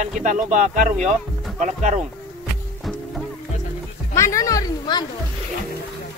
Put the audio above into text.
Kita lomba karung yo, balap karung. Mando norin mando.